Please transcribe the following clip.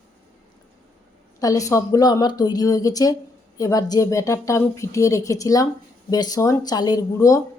তাহলে সবগুলো আমার তৈরি হয়ে গেছে। এবার যে ব্যাটারটা আমি ফিটিয়ে রেখেছিলাম, বেসন, চালের গুঁড়ো।